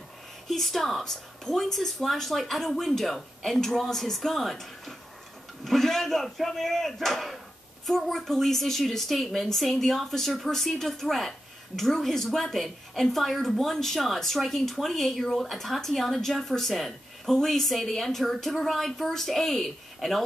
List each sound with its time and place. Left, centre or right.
0.5 s a woman's voice: centre